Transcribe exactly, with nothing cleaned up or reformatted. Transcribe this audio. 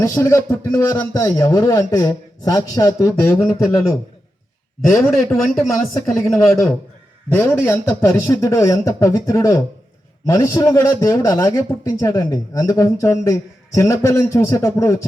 మనుషులుగా పుట్టిన వారంతా ఎవరు అంటే సాక్షాత్తు దేవుని పిల్లలు. దేవుడు ఎటువంటి మనస్సు కలిగిన వాడో, దేవుడు ఎంత పరిశుద్ధుడో, ఎంత పవిత్రుడో, మనుషులు కూడా దేవుడు అలాగే పుట్టించాడండి. అందుకోసం చూడండి, చిన్నపిల్లని చూసేటప్పుడు.